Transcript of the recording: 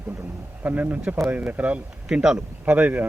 అనుకుంటున్నాము. 12 నుంచి 15 ఎకరాలు. క్వింటాలు. 15.